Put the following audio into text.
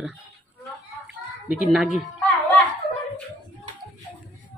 Bikin nagih.